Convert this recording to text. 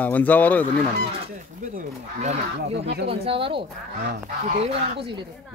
वंजावारो है तो नहीं मालूम। यो हाँ तो वंसावारो। हाँ। ये देर हमको।